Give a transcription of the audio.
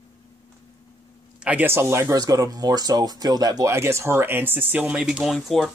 I guess Allegra's going to more so fill that void. I guess her and Cecile may be going forward.